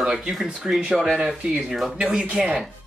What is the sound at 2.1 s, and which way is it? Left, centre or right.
Speech, centre.